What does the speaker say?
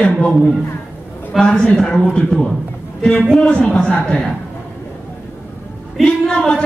Yãmba wʋm baar sẽn tar woto to wã tɩ n kũumã sẽn pa sata yaa rĩm nambã.